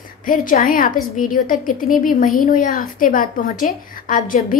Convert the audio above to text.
फिर चाहे आप इस वीडियो तक कितने भी महीनों या हफ्ते बाद पहुँचें, आप जब भी।